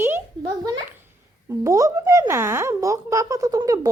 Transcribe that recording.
বকবো না? বকবে না, বাবা তো তোমাকে।